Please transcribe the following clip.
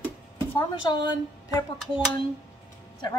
Parmesan peppercorn, is that right?